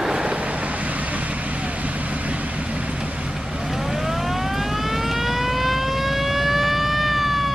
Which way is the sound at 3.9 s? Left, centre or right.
Centre.